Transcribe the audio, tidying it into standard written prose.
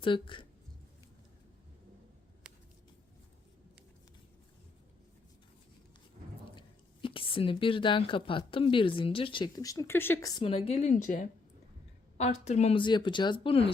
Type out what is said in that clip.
Tık. İkisini birden kapattım. Bir zincir çektim. Şimdi köşe kısmına gelince arttırmamızı yapacağız. Bunun